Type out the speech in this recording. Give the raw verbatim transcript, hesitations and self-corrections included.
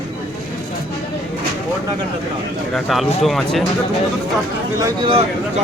এটা একটা আলুর দম আছে।